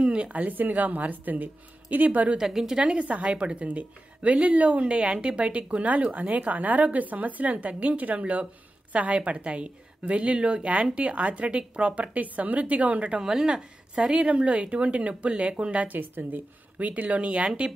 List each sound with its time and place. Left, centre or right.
0.0 s a woman's voice: right
2.3 s a woman's voice: centre
2.8 s a woman's voice: right
13.2 s a woman's voice: centre
14.2 s a woman's voice: right
15.9 s a woman's voice: right